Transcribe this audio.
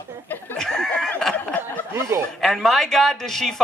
Google. And my God, does she